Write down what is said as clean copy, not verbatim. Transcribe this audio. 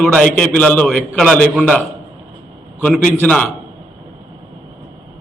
కూడా ఐకేపీలలో ఎక్కడా లేకుండా కొనిపించిన.